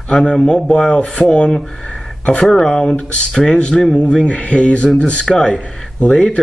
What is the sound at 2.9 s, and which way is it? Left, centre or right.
Speech, left.